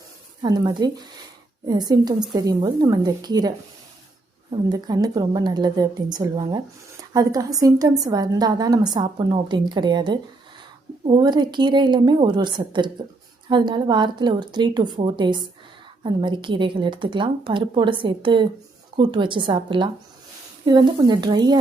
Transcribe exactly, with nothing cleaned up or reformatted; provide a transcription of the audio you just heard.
அந்த மாதிரி சிம்டம்ஸ் தெரியும் போது நம்ம இந்த கீரை வந்து கண்ணுக்கு ரொம்ப நல்லது அப்படின்னு சொல்லுவாங்க. அதுக்காக சிம்டம்ஸ் வந்தால் தான் நம்ம சாப்பிட்ணும் அப்படின்னு கிடையாது. ஒவ்வொரு கீரையிலுமே ஒரு ஒரு சத்து இருக்குது. அதனால வாரத்தில் ஒரு three to four days அந்த மாதிரி கீரைகள் எடுத்துக்கலாம். பருப்போடு சேர்த்து கூட்டு வச்சு சாப்பிட்லாம். இது வந்து கொஞ்சம் ட்ரையாக.